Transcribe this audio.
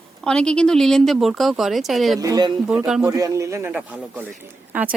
অনেকে কিন্তু লিলেন দিয়ে বোরকাও করে, চাইলে বোরকার মধ্যে কোরিয়ান লিলেন, এটা ভালো কোয়ালিটি। আচ্ছা।